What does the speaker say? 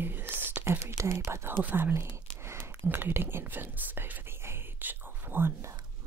Used every day by the whole family, including infants over the age of 1 month.